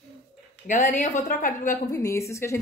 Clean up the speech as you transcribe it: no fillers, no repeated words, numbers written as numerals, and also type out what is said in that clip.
Galerinha, eu vou trocar de lugar com o Vinícius, que a gente